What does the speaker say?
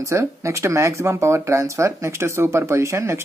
Next maximum power transfer, next superposition, next.